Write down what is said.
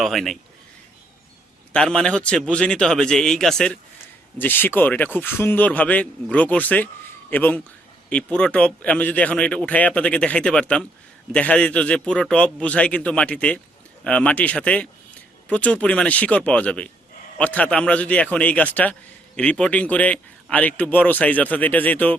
হয় নাই। তার মানে হচ্ছে বুঝে নিতে হবে যে এই গাছের যে শিকড়, এটা খুব সুন্দরভাবে গ্রো করছে। এবং এই পুরো টব আমি যদি এখন এটা উঠাই আপনাদেরকে দেখাইতে পারতাম, দেখা যেত যে পুরো টব বুঝাই কিন্তু মাটির সাথে প্রচুর পরিমাণে শিকড় পাওয়া যাবে। অর্থাৎ আমরা যদি এখন এই গাছটা রিপোর্টিং করে আর একটু বড় সাইজ, অর্থাৎ এটা যেহেতু